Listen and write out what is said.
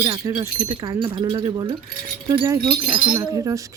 আখের রস খেতে কার না ভালো লাগে বলো? তো যাই হোক, এখন আখের রস।